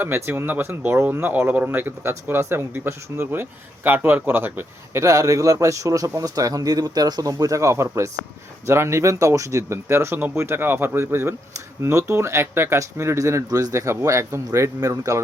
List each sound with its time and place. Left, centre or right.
0.0 s speech: right
4.9 s speech: right
11.8 s speech: right
13.5 s speech: right
13.8 s speech: right
14.8 s speech: right